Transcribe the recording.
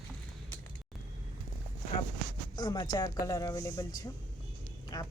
આમાં ચાર colour available છે. આ.